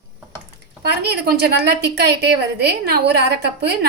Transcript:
பாருங்கள், இது கொஞ்சம் நல்லா திக்காயிட்டே வருது. நான் ஒரு அரை கப்பு.